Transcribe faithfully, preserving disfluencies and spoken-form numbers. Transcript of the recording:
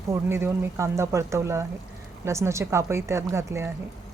फोडणी देऊन मी कांदा परतवला आहे. लसणाचे कापही त्यात घातले आहे.